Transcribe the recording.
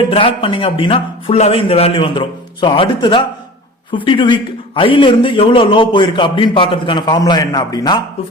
Track பண்ணீங்க அப்படின்னா ஃபுல்லாவே இந்த வேல்யூ வந்துடும். ஸோ அடுத்ததா 52 வீக் ஹைல இருந்து எவ்வளவு லோ போயிருக்கு அப்படின்னு பாக்கிறதுக்கான ஃபார்முலா என்ன அப்படின்னா,